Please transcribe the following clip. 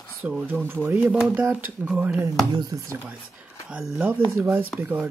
So don't worry about that. Go ahead and use this device. I love this device because